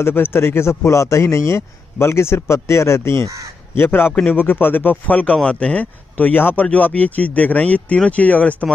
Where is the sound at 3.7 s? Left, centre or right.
Left.